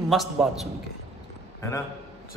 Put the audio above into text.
मस्त बात सुन के, है ना।